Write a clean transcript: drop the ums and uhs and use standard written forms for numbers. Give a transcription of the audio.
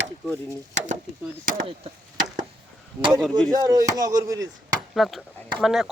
করিনি, করি নগর ব্রিজ। আর ওই নগর ব্রিজ। না, মানে।